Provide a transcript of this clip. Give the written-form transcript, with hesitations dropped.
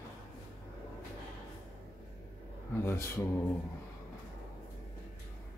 Adesso.